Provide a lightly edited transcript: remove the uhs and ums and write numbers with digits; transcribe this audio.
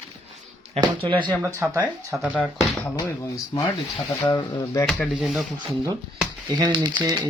এখন চলে আসি আমরা ছাতায়। ছাতাটা খুব ভালো এবং স্মার্ট। এই ছাতাটার ব্যাগটা ডিজাইনটা খুব সুন্দর। এখানে নিচে।